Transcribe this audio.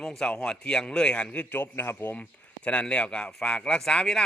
โมงเช้าฮอดเที่ยงเลยหันคือจบนะครับผม ฉะนั้นแล้วก็ฝากรักษาเวลา